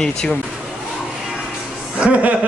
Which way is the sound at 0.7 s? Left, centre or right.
Centre.